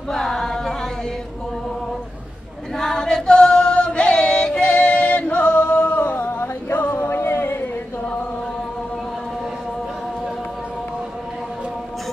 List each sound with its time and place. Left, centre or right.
0.1 s a capella: centre
2.8 s female singing: centre; by 6.2 s left
6.7 s singing: left
7.0 s singing: left